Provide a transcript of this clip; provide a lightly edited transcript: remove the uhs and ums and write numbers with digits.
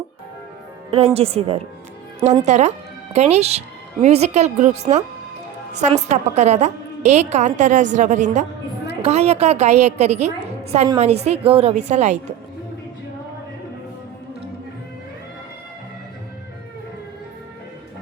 ರಂಜಿಸಿದರು. ನಂತರ ಗಣೇಶ್ ಮ್ಯೂಸಿಕಲ್ ಗ್ರೂಪ್ಸ್ನ ಸಂಸ್ಥಾಪಕರಾದ ಎ ಕಾಂತರಾಜ್ರವರಿಂದ ಗಾಯಕ ಗಾಯಕರಿಗೆ ಸನ್ಮಾನಿಸಿ ಗೌರವಿಸಲಾಯಿತು.